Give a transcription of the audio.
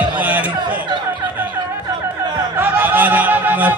Riding.